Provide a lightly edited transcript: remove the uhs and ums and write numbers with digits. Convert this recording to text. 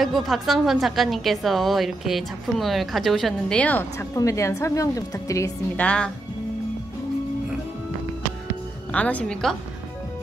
아이고, 박상선 작가님께서 이렇게 작품을 가져오셨는데요. 작품에 대한 설명 좀 부탁드리겠습니다. 안 하십니까?